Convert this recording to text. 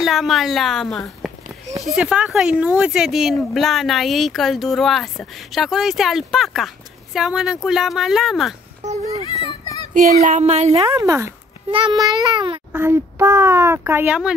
Lama Lama. Și se fac hăinuțe din blana ei călduroasă. Și acolo este alpaca. Seamănă cu Lama Lama. E Lama Lama. Lama Lama. Alpaca. Ia mă.